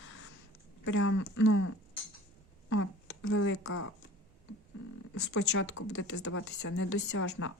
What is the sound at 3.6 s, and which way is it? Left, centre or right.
Speech, left.